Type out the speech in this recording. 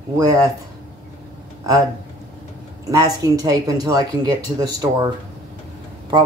with masking tape until I can get to the store.